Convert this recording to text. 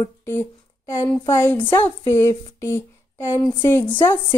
40, 10 5s are 50, 10 6s are